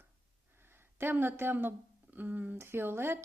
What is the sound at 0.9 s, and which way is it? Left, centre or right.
A woman's voice, right.